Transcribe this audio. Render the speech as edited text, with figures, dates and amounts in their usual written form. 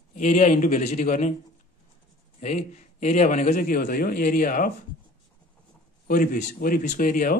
Area into velocity गर्ने है। Area भनेको चाहिँ के हो त? यो area of orifice, ओरिफिसको area हो।